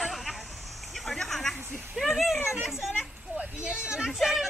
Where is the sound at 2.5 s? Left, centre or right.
Centre.